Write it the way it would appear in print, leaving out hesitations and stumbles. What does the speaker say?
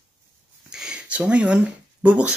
So ngayon, bubuksan